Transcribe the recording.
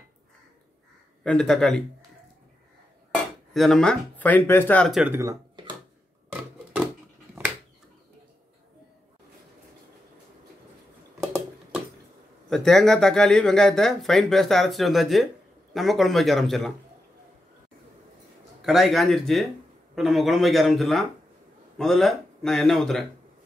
2 தக்காளி. இதை நம்ம ஃபைன் பேஸ்ட்டாக அரைச்சி எடுத்துக்கலாம். இப்போ தேங்காய், தக்காளி, வெங்காயத்தை ஃபைன் பேஸ்ட்டாக அரைச்சிட்டு வந்தாச்சு. நம்ம குழம்பு வைக்க ஆரம்பிச்சிடலாம். கடாய் காஞ்சிருச்சு. இப்போ நம்ம குழம்பு வைக்க ஆரம்பிச்சிடலாம். முதல்ல நான் எண்ணெய் ஊற்றுறேன்.